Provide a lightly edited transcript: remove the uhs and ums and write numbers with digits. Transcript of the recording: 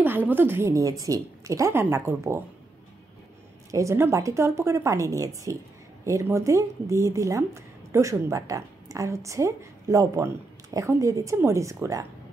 ভালো মতো ধুয়ে নিয়েছি, এটা রান্না করব। এই জন্য বাটিতে অল্প করে পানি নিয়েছি। এর মধ্যে দিয়ে দিলাম রসুন বাটা আর হচ্ছে লবণ। এখন দিয়ে দিচ্ছি মরিচ গুঁড়া।